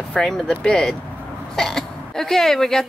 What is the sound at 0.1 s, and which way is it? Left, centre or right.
Speech, centre.